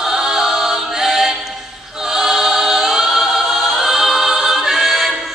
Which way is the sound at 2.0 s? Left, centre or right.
Centre.